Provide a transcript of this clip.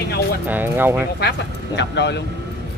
Ngâu anh. À, ngâu ha. Ngâu Pháp á, cặp đôi luôn.